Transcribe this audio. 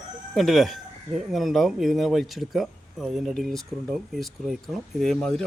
കണ്ടില്ലേ, ഇത് ഇങ്ങനെ ഉണ്ടാവും. ഇതിങ്ങനെ വലിച്ചെടുക്കുക. അതിന്റെ അടിയിൽ സ്ക്രൂ ഉണ്ടാവും. ഈ സ്ക്രൂ വയ്ക്കണം. ഇതേമാതിരി.